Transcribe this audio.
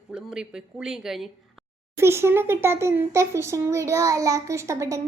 കുളിമുറി പോയി കുളിയും കഴിഞ്ഞ്. ഫിഷിനെ കിട്ടാത്ത ഇന്നത്തെ ഫിഷിംഗ് വീഡിയോ എല്ലാവർക്കും ഇഷ്ടപ്പെട്ടെങ്കിൽ.